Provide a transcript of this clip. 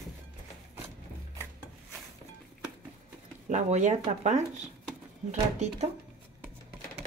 La voy a tapar un ratito.